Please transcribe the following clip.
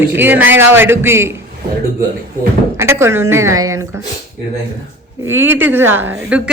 ఇది నాయి కావాలి డుగ్గి. డుగ్గు అని. అంటే కొన్ని ఉన్నాయి నాయి అనుకో. ఈటికి డుగ్గు.